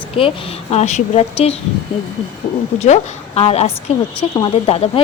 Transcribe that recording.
আজকে শিবরাত্রির পুজো, আর আজকে হচ্ছে তোমাদের দাদাভাই।